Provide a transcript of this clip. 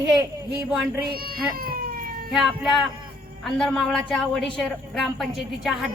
ही boundary ह्या आपल्या आंदरमावळाच्या वडीशेर ग्रामपंचायतीच्या.